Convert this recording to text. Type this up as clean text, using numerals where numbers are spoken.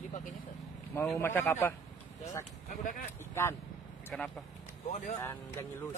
Mau masak apa? Masak ikan. Ikan apa? Ikan jangilus.